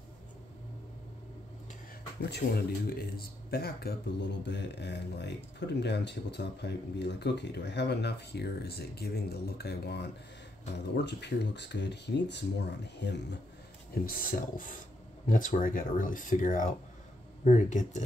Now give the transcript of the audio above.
What you want to do is back up a little bit and like put him down tabletop height and be like, okay, do I have enough here? Is it giving the look I want? The orange up here looks good. He needs some more on him himself. And that's where I got to really figure out where to get this.